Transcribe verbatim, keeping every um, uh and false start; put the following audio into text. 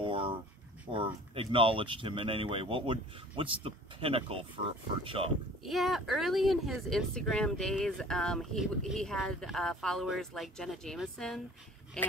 Or or acknowledged him in any way? What would what's the pinnacle for, for Chuck? Yeah, early in his Instagram days, um, he, he had uh, followers like Jenna Jameson.